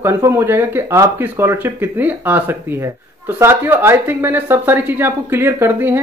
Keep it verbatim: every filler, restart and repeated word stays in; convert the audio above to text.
Confirm हो जाएगा कि आपकी स्कॉलरशिप कितनी आ सकती है। तो साथियों, I think मैंने सब सारी चीजें आपको क्लियर कर दी हैं।